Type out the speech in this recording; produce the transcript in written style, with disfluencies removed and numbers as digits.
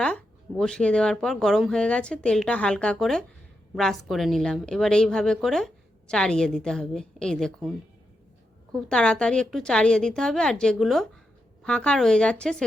বসিয়ে দেওয়ার পর গরম হয়ে গেছে, তেলটা হালকা করে ব্রাশ করে নিলাম। এবার এইভাবে করে চাড়িয়ে দিতে হবে। এই দেখুন, খুব তাড়াতাড়ি একটু চাড়িয়ে দিতে হবে, আর যেগুলো ফাঁকা রয়ে যাচ্ছে।